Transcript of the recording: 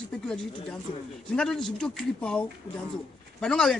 Peculiar to dancehall. Zvingatoti zvikutokripawo kudancehall. Vanonga.